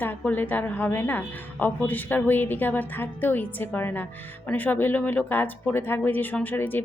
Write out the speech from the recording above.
তা করলে তার হবে না। অপরিষ্কার হয়ে এদিকে আবার থাকতেও ইচ্ছে করে না, মানে সব এলোমেলো কাজ পড়ে থাকবে, যে সংসারে যে।